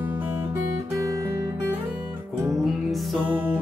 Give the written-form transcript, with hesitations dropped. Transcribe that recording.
Cum s-o